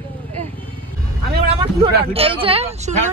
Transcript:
আমি আবার আমার এই যে সুন্দর।